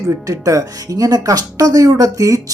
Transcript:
വിട്ടിട്ട് ഇങ്ങനെ കഷ്ടതയുടെ.